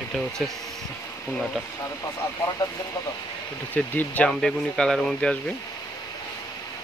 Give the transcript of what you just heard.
এটা হচ্ছে ওড়নাটা, এটা হচ্ছে ডিপ জাম বেগুনি কালারের মধ্যে আসবে।